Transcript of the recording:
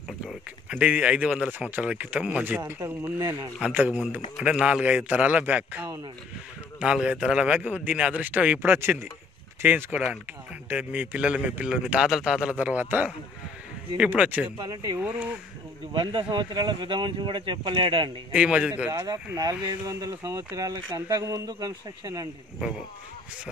Okay okay. అంటే ఇది 500 సంవత్సరాల క్రితం మస్జిద్. అంతకు ముందేనండి. అంతకు ముందు అంటే 4-5 తరాల బ్యాక్. అవునండి. 4-5 తరాల బ్యాక్. దీని అదృష్టం ఇప్పుడు వచ్చింది చేయించుకోవడానికి. అంటే మీ పిల్లలు మీ తాతల తాతల తర్వాత ఇప్పుడు వచ్చింది. చెప్పాలంటే ఎవరు 100 సంవత్సరాల పెద్ద మనిషి కూడా చెప్పలేడండి. ఈ మస్జిద్ గురించి. దాదాపు 400-500 సంవత్సరాలకు అంతకుముందు కన్స్ట్రక్షన్ అండి. బాబా.